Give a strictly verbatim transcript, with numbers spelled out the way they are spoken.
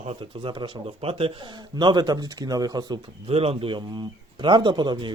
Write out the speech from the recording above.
Ochotę, to zapraszam do wpłaty. Nowe tabliczki nowych osób wylądują prawdopodobnie.